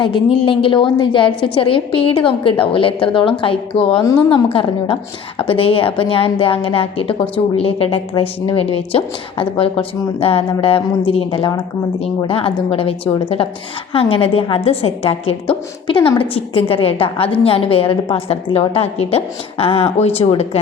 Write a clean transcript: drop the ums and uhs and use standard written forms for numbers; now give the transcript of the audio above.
തികഞ്ഞില്ലെങ്കിലോ എന്ന് വിചാരിച്ച ചെറിയ പേടി നമുക്ക് ഉണ്ടാവില്ലേ, എത്രത്തോളം കഴിക്കുമോ ഒന്നും നമുക്ക് അറിഞ്ഞൂടാ. അപ്പോൾ ഞാൻ അങ്ങനെ ആക്കിയിട്ട് കുറച്ച് ഉള്ളിയൊക്കെ ഡെക്കറേഷന് വേണ്ടി വെച്ചു. അതുപോലെ കുറച്ച് നമ്മുടെ മുന്തിരി ഉണ്ടല്ലോ, ഉണക്ക മുന്തിരിയും കൂടെ അതും കൂടെ വെച്ച് കൊടുത്തിട്ടോ. അങ്ങനെ അത് സെറ്റാക്കി എടുത്തു. പിന്നെ നമ്മുടെ ചിക്കൻ കറി കേട്ടോ, അതും ഞാൻ വേറൊരു പാത്രത്തിലോട്ടാക്കിയിട്ട് ഒഴിച്ച് കൊടുക്കുക.